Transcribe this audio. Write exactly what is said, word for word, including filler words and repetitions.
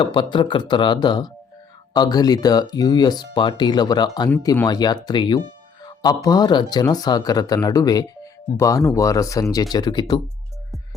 ಪತ್ರಕರ್ತರಾದ ಅಗಲಿದ U S Patil ಅವರ ಅಂತಿಮ ಯಾತ್ರೆಯು ಅಪಾರ ಜನಸಾಗರದ ನಡುವೆ ಭಾನುವಾರ ಸಂಜೆ ಜರುಗಿತು.